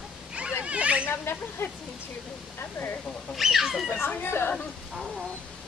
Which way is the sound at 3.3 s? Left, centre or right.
Centre.